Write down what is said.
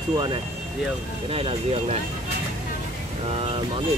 Chua này, riềng, cái này là riềng này. Món gì?